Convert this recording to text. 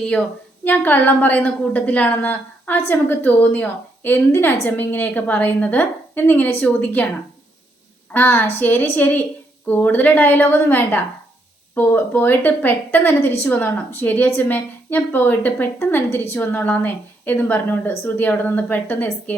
ചെയ്യോ? ഞാൻ കള്ളം പറയുന്ന കൂട്ടത്തിലാണെന്ന് അച്ഛമ്മക്ക് തോന്നിയോ? എന്തിനാ അച്ഛമ്മ ഇങ്ങനെയൊക്കെ പറയുന്നത് എന്നിങ്ങനെ ചോദിക്കുകയാണ്. ആ ശരി ശരി, കൂടുതൽ ഡയലോഗൊന്നും വേണ്ട, പോയിട്ട് പെട്ടെന്ന് തന്നെ തിരിച്ചു വന്നോണം. ശരി അച്ഛമ്മേ, ഞാൻ പോയിട്ട് പെട്ടെന്ന് തന്നെ തിരിച്ചു വന്നോളാന്നേ എന്നും പറഞ്ഞുകൊണ്ട് ശ്രുതി അവിടെ നിന്ന് പെട്ടെന്ന് എസ്കേപ്പ്.